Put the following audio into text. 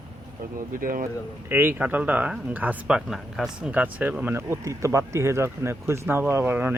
এই কাঁঠালটা ঘাস পাক না, গাছে মানে অতিরিক্ত বাড়তি হয়ে যাওয়ার কারণে, খোঁজ না পাওয়ার কারণে।